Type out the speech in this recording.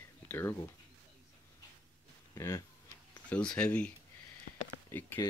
Durable. Yeah, feels heavy. It